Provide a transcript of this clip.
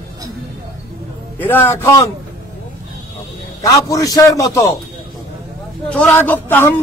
এরা এখন কাপুরুষের মতো চোরা গুপ্তা।